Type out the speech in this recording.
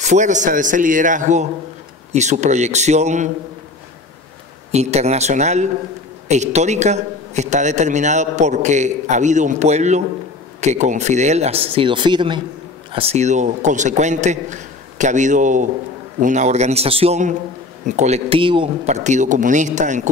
Fuerza de ese liderazgo y su proyección internacional e histórica está determinada porque ha habido un pueblo que con Fidel ha sido firme, ha sido consecuente, que ha habido una organización, un colectivo, un partido comunista en Cuba.